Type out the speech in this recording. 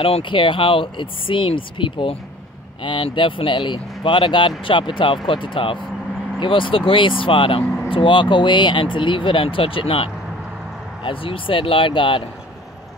I don't care how it seems, people. And definitely, Father God, chop it off, cut it off. Give us the grace, Father, to walk away and to leave it and touch it not. As you said, Lord God.